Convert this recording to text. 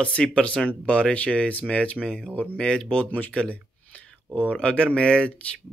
80% बारिश है इस मैच में और मैच बहुत मुश्किल है। और अगर मैच